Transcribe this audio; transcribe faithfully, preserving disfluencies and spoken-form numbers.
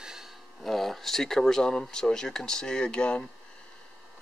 Uh, seat covers on them. So as you can see, again,